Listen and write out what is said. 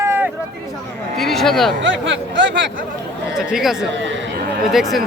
30,000। আচ্ছা ঠিক আছে, এই দেখছেন।